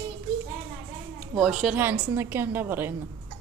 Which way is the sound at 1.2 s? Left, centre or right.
Centre.